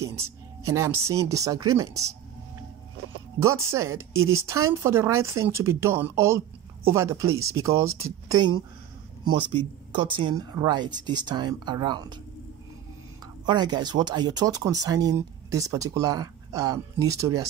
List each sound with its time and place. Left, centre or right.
0.0 s speech: centre
3.3 s speech: centre
4.1 s speech: right
4.8 s speech: centre
7.2 s speech: right
7.5 s speech: centre
9.9 s speech: centre
13.5 s speech: centre